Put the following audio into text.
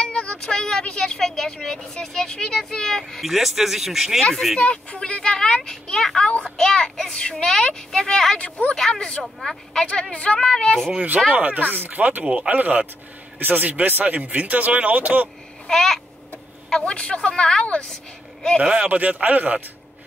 Andere Zeug habe ich jetzt vergessen, wenn ich das jetzt wieder sehe. Wie lässt er sich im Schnee bewegen? Das ist der Coole daran. Ja, auch er ist schnell. Der wäre also gut am Sommer. Also im Sommer wäre es Warum im Sommer? Das ist ein Quattro, Allrad. Ist das nicht besser im Winter so ein Auto? Er rutscht doch immer aus. Nein, nein, aber der hat Allrad.